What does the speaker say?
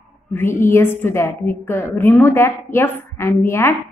VES to that. We remove that F and we add.